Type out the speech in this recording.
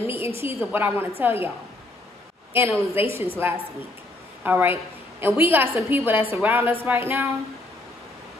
Meat and cheese of what I want to tell y'all. Analyzations last week. All right. And we got some people that surround us right now.